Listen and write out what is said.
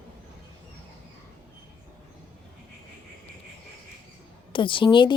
তো ঝিঙে দিয়ে।